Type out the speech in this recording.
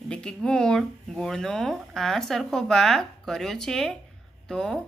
એટલે કે ગોળ, ગોળનો આ સરખો ભાગ કર્યો છે. તો.